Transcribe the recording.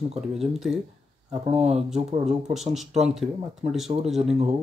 କରିବେ। ଯେମିତି ଆପଣ ଯେଉଁ ପୋର୍ସନ୍ ଷ୍ଟ୍ରଙ୍ଗ ଥିବେ, ମ୍ୟାଥମେଟିକ୍ସ ହଉ, ରିଜନିଂ ହଉ।